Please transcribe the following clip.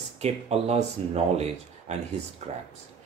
Escape Allah's knowledge and His grasp.